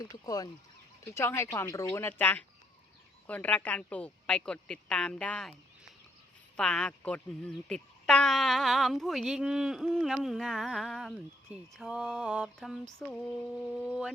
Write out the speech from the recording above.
ทุกๆคน ทุกช่องให้ความรู้นะจ๊ะ คนรักการปลูกไปกดติดตามได้ ฝากกดติดตามผู้หญิง งามๆที่ชอบทำสวน